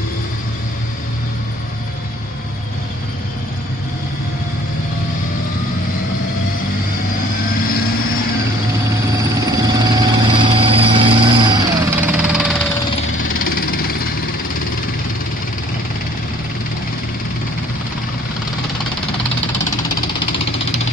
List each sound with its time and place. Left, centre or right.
9.5 s vehicle: centre
13.4 s engine: left